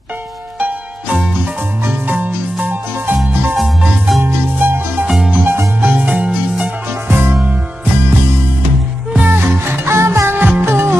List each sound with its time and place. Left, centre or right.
0.6 s music: right
1.9 s music: right
3.5 s music: centre
4.2 s music: right
7.1 s music: right
9.1 s music: right
9.7 s music: right
10.3 s music: right
10.6 s music: right